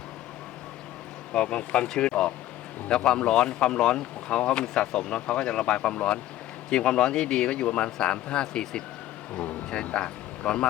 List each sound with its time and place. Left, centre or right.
1.3 s speech: centre
9.8 s speech: left